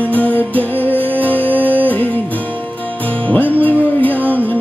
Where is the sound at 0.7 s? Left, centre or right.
Right.